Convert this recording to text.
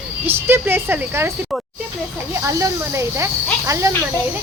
ಇಷ್ಟೇ ಪ್ಲೇಸಲ್ಲಿ ಕಾಣಿಸ್ತಿರ್ಬೋದು. ಇಷ್ಟೇ ಪ್ಲೇಸಲ್ಲಿ ಅಲ್ಲೊಂದು ಮನೆ ಇದೆ, ಅಲ್ಲೊಂದು ಮನೆ ಇದೆ.